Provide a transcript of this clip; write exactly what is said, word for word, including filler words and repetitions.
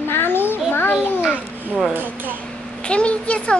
Mommy, mommy. What? Can we get some?